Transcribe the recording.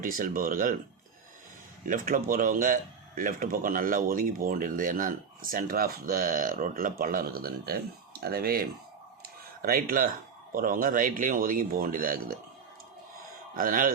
செல்பவர்கள் லெஃப்டில் போகிறவங்க லெஃப்ட் பக்கம் நல்லா ஒதுங்கி போக வேண்டியிருந்தது. ஏன்னா centre of the ரோட்டில் பள்ளம் இருக்குதுன்ட்டு. அதவே ரைட்டில் போகிறவங்க ரைட்லேயும் ஒதுங்கி போக வேண்டியதாக இருக்குது. அதனால்.